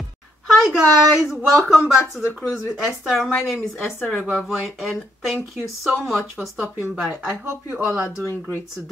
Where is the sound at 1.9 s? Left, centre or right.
Left.